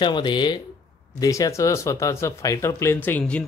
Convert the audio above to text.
त्यामध्ये देशाचं स्वतःचं फायटर प्लेनचं इंजिन.